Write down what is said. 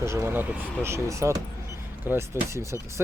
Каже, вона тут 160, край 170.